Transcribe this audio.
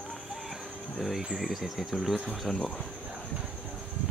Đây quý vị có thể thấy tôi lướt qua toàn bộ.